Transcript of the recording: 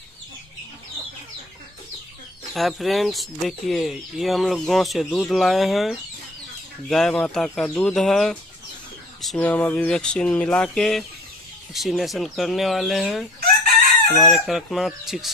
Hi friends, देखिए ये हम लोग गांव से दूध लाए हैं, गाय माता का दूध है। इसमें हम अभी वैक्सीन मिला के वैक्सीनेशन करने वाले हैं। हमारे कड़कनाथ चिक्स।